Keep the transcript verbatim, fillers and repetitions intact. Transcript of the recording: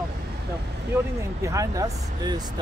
The building in behind us is the